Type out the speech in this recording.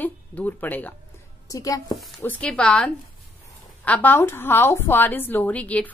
दूर पड़ेगा, ठीक है। उसके बाद about how far is Lahori Gate.